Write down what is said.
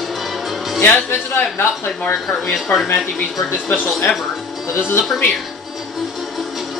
Yeah, as mentioned, I have not played Mario Kart Wii as part of Matthew B's birthday special ever, so this is a premiere.